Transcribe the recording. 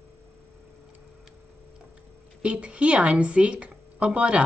Itt hiányzik a barát.